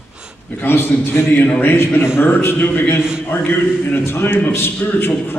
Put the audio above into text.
The Constantinian arrangement emerged, Newbigin argued, in a time of spiritual